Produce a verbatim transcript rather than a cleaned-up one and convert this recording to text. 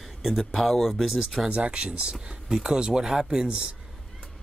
In the power of business transactions. Because what happens